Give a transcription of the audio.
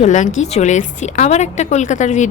সোলাঙ্কি চলে এসেছি আবার একটা কলকাতার ভিডিও।